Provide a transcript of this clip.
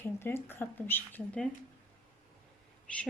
Katlı bir şekilde.